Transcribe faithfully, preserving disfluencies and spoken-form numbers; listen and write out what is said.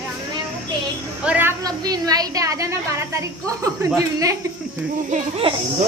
और आप लोग भी इनवाइट है, आ जाना बारह तारीख को जिमने।